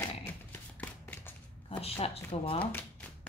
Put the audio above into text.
Okay. Gosh, that took a while.